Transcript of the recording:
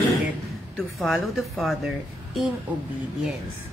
To follow the Father in obedience.